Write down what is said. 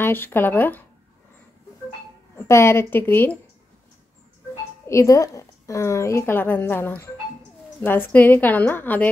Ash colour, parrot green. ഇത് ഈ colour എന്താണ് സ്ക്രീനിൽ കാണുന്ന അതേ.